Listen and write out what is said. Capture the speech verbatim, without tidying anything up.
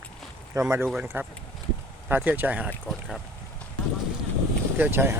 เรามาดูกันครับ พาเที่ยวชายหาดก่อนครับ เที่ยวชายหาด